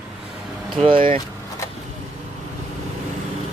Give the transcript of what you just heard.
Today.